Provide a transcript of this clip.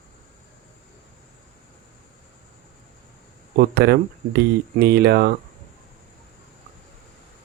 ഉത്തരം ഡി നീല.